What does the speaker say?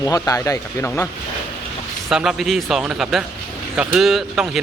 เฮาตายได้ครับพี่น้องเนาะ สำหรับวิธีสองนะครับเด้อ ก็คือต้องเห็น